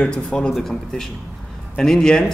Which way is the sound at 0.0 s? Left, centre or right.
Centre.